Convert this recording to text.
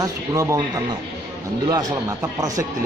సుఖినోభవంతు అన్నాం. అందులో అసలు మత ప్రసక్తి.